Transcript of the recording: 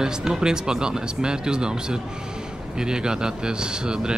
Nu, principā galvenais mērķa uzdevums ir iegādāties drēbes.